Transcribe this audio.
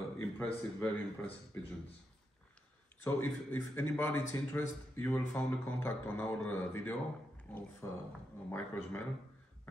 Impressive, very impressive pigeons. So if anybody's interested, you will find the contact on our video of Micro Jmel.